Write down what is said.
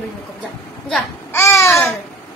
Makeup, যা যা।